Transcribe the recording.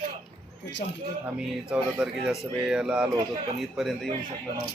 आम्ही 14 तारखेच्या सभेला आलो होतो, पण इथपर्यंत येऊ शकलो नव्हतो.